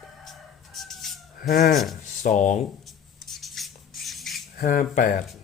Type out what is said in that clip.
52 58